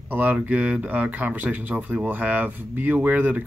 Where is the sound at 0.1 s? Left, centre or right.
Right.